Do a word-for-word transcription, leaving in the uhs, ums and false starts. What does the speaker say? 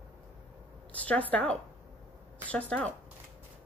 Stressed out. Stressed out.